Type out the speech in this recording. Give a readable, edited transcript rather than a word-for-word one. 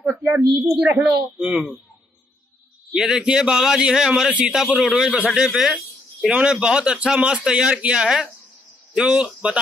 पत्तियां नींबू की रख लो। ये देखिए बाबा जी है हमारे सीतापुर रोडवेज बस अड्डे पे, इन्होंने बहुत अच्छा मास्क तैयार किया है जो बता।